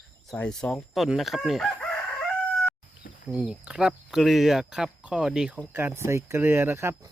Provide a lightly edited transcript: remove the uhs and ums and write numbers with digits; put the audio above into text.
ใส่สองต้นนะครับเนี่ย นี่ครับเกลือครับข้อดีของการใส่เกลือนะครับ